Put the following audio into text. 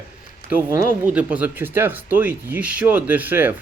то воно буде по запчастях стоїть ще дешевше.